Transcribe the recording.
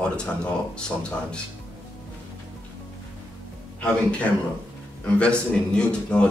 All the time, not sometimes. Having camera, investing in new technology.